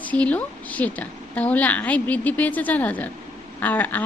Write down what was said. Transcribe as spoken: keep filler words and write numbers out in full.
ছিল সেটা। তাহলে আয় বৃদ্ধি পেয়েছে চার হাজার আর।